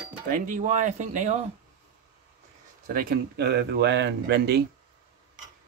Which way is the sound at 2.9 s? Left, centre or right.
Right.